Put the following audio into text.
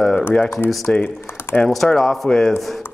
React useState, and we'll start off with